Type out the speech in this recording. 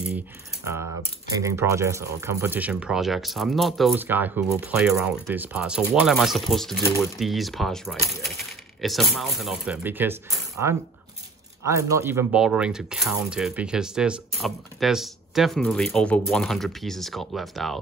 Painting projects or competition projects. I'm not those guys who will play around with these parts. So what am I supposed to do with these parts right here? It's a mountain of them, because I'm not even bothering to count it, because there's definitely over 100 pieces got left out.